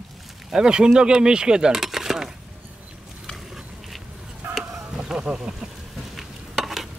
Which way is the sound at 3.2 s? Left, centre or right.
Centre.